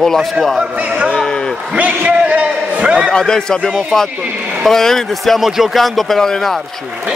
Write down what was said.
Con la squadra. Adesso abbiamo fatto, praticamente stiamo giocando per allenarci.